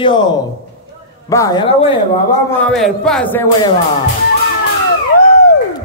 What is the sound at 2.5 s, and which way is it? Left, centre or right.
Speech, centre.